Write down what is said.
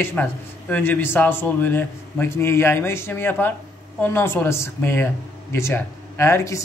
Geçmez. Önce bir sağ sol böyle makineye yayma işlemi yapar. Ondan sonra sıkmaya geçer. Eğer ki